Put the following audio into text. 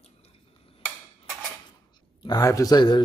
I have to say that